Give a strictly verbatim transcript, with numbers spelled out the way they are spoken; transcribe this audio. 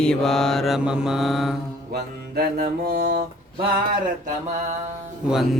వారమమ. వందనమో భారతమా.